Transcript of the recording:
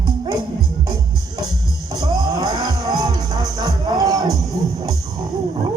เฮ้ย